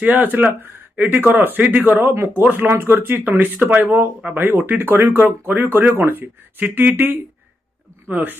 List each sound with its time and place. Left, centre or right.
0.0 s speech: right